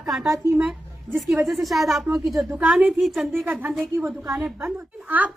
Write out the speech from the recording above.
कांटा थी मैं, जिसकी वजह से शायद आप लोगों की जो दुकानें थी चंदे का धंधे की, वो दुकानें बंद होती। आप।